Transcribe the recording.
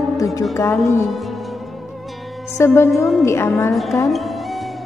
7 kali. Sebelum diamalkan,